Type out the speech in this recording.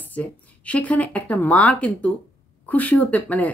আসছে, সেখানে একটা মা কিন্তু খুশি হতে মানে।